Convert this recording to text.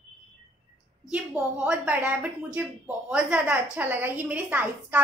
ये बहुत बड़ा है बट मुझे बहुत ज़्यादा अच्छा लगा। ये मेरे साइज का।